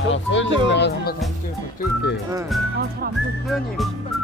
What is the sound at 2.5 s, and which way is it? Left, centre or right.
Speech, centre.